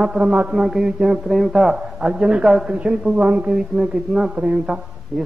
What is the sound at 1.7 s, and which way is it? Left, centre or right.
A man's voice, centre.